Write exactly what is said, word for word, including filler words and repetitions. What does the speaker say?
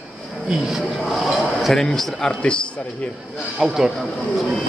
Yves. Tady je mistr Artist, tady here. Autor.